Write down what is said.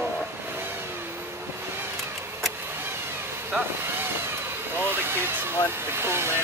All the kids want the cool.